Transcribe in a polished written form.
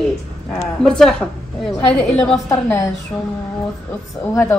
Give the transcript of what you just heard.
مرتاحة. ايوا هذا الا ما فطرناش وهذا.